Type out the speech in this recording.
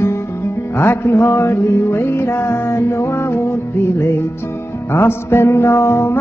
I can hardly wait, I know I won't be late. I'll spend all my